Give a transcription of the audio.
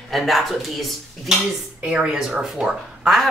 And that's what these areas are for. I have